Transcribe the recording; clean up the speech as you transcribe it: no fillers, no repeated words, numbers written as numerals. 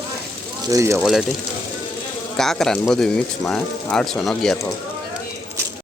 જોઈ low quality, કાંકરા ને બધું મિક્સમાં. 811 ભાવ.